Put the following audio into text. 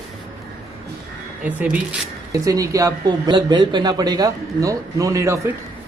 ऐसे भी, ऐसे नहीं कि आपको अलग बेल्ट पहनना पड़ेगा, no need of it.